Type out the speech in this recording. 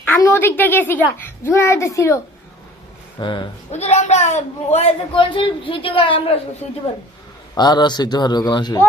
আমি ওদিক দিয়ে গেছি গা, জুনাইতে ছিল। হ্যাঁ। হুজুর, আমরা ওয়াজে কোরআন শরীফ শুইতে পারি, আমরা শুইতে পারবো। আর শুইতে পারবে কোরআন শরীফ।